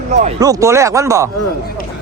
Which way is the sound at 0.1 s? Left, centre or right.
Right.